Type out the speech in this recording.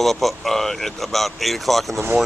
Up at about 8 o'clock in the morning.